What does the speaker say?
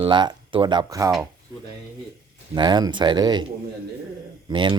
ละตัวดับคาว สูตรไหนพี่ นั่นใส่เลย บ่แม่นเด้ แมน